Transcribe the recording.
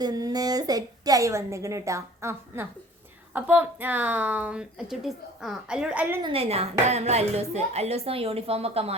തിന്ന് സെറ്റായി വന്നിക്കണ് കേട്ടോ. ആ എന്നാ അപ്പോൾ ചുട്ടി ആ അല്ലു അല്ലു നിന്നേനാ. ഇതാ നമ്മൾ അല്ലൂസും യൂണിഫോമൊക്കെ.